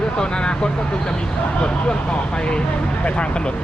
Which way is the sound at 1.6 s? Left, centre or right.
Left.